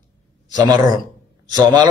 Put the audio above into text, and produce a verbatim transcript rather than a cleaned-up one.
Samaroon Soomaali.